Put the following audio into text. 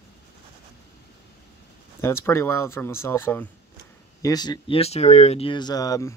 That's pretty wild from a cell phone. Used to we would use